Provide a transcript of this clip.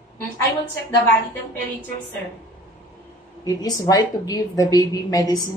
I will check the body temperature, sir. It is right to give the baby medicine.